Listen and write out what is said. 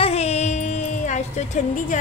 है। आज तो ठंडी।